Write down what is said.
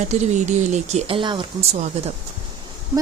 മറ്റൊരു വീഡിയോയിലേക്ക് എല്ലാവർക്കും സ്വാഗതം.